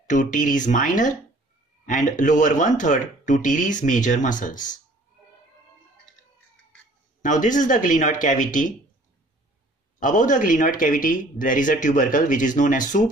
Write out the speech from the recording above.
to teres minor and lower 1/3 to teres major muscles. Now this is the glenoid cavity. Above the glenoid cavity there is a tubercle which is known as